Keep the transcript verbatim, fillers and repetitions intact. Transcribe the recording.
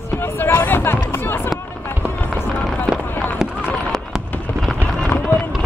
She was surrounded by, she was surrounded by, she was surrounded by. You wouldn't be.